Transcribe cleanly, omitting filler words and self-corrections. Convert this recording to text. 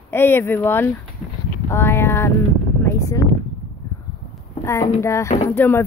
Hey everyone, I am Mason, and I'm doing my